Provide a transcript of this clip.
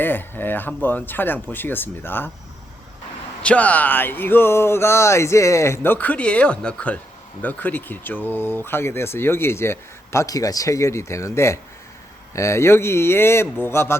한번 차량 보시겠습니다. 자, 이거가 이제 너클이에요. 너클이 길쭉하게 돼서 여기 이제 바퀴가 체결이 되는데, 여기에 뭐가